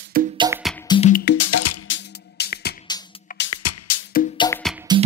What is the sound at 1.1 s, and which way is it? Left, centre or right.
Music, left.